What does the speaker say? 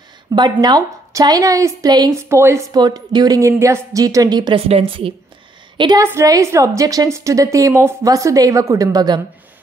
But now, China is playing spoilsport during India's G20 presidency. It has raised objections to the theme of Vasudhaiva Kutumbakam.